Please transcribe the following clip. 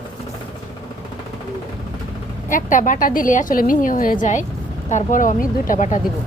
একটা বাটা দিলে আসলে মিহি হয়ে যায়, তারপরেও আমি দুইটা বাটা দিব।